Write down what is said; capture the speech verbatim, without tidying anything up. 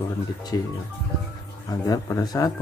Ukuran kecil, agar pada saat.